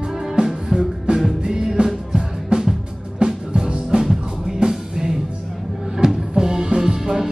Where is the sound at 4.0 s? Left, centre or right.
Centre.